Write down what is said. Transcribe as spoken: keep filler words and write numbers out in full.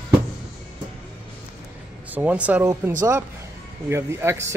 So once that opens up, we have the X